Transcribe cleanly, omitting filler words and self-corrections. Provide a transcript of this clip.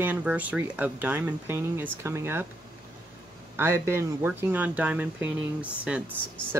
Anniversary of diamond painting is coming up. I've been working on diamond painting since